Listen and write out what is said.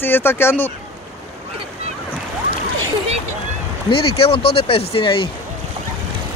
Sí, está quedando. Mire qué montón de peces tiene ahí.